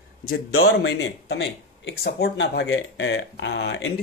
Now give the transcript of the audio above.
જે દર મહિને તમે એક સપોર્ટના ભાગે.